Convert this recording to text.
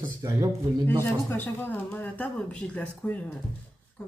Ça, c'était réglable, vous pouvez le mettre dans Mais j'avoue qu'à chaque fois, à la table, obligé de la secouer.